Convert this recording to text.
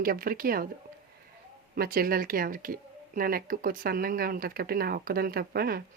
ఇంకెవ్వరికీ అవ్వదు, మా చెల్లెలకి ఎవరికి. నా నెక్ కొంచెం సన్నంగా ఉంటుంది కాబట్టి నా ఒక్కదాన్ని తప్ప.